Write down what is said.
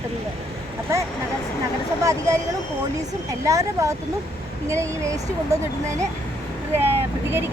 അപ്പോൾ നഗരസഭാ അധികാരികളും പോലീസും എല്ലാവരുടെ ഭാഗത്തുനിന്നും ഇങ്ങനെ ഈ വേസ്റ്റ് കൊണ്ടുവന്നിടുന്നതിന് പ്രതികരിക്കണം.